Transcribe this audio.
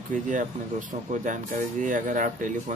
कीजिए, अपने दोस्तों को जानकारी दीजिए। अगर आप टेलीफोन।